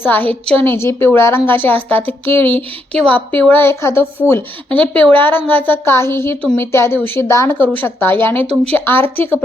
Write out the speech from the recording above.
आहे चणे जे पिवळ्या रंगाचे असतात, केळी किंवा पिवळा एखादं फूल, म्हणजे पिवळ्या रंगाचं काहीही तुम्ही त्या दिवशी दान करू शकता. याने तुमची आर्थिक